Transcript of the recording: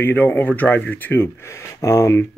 You don't overdrive your tube.